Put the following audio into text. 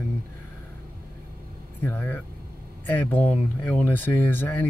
And you know, airborne illnesses, any.